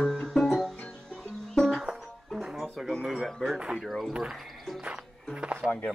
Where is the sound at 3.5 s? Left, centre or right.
Centre.